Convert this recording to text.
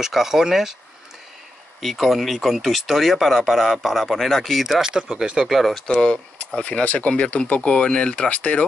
Cajones y con tu historia para poner aquí trastos, porque esto, claro, esto al final se convierte un poco en el trastero.